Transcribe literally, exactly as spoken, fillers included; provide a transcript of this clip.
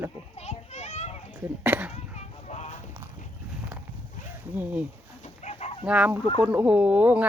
ขึ้น นี่ งามทุกคน โอ้โหงาม.